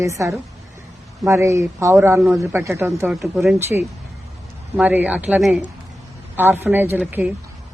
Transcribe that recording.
చేశారు. మరి పావురాలను వదిలిపెట్టడంతో గురించి, మరి అట్లనే ఆర్ఫనేజ్లకి,